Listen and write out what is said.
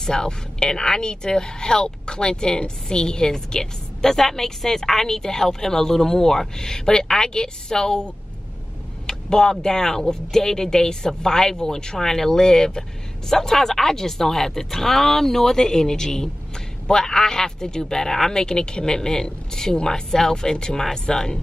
Self, and I need to help Clinton see his gifts. Does that make sense? I need to help him a little more. But I get so bogged down with day-to-day survival and trying to live. Sometimes I just don't have the time nor the energy, but I have to do better. I'm making a commitment to myself and to my son.